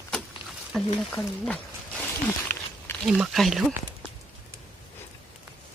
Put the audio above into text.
అక్కడ ఉన్నాయి నిమ్మకాయలు.